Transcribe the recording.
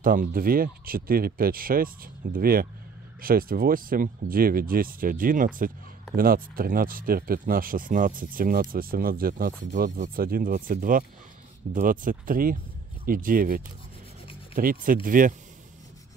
Там 2, 4, 5, 6, 2, 6, 8, 9, 10, 11, 12, 13, 14, 15, 16, 17, 18, 19, 20, 21, 22, 23 и 9. 32.